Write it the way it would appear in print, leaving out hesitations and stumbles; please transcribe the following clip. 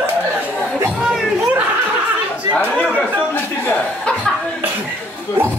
Арнюха, все для тебя.